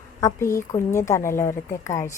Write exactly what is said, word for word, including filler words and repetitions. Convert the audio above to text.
അപ്പോൾ ഈ കുഞ്ഞു തണലോരത്തെ കാഴ്ച.